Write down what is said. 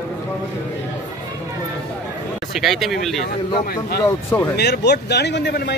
शिकायतें भी मिल रही है सर। लोकतंत्र का उत्सव है। मेरे वोट जानी।